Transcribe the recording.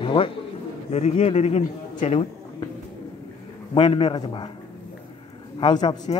Ekwe, ledik e, ledik in Jālwōj. Ṃweeṇ me rej ba House of Share.